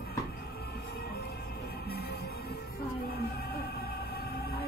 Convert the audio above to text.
(no speech)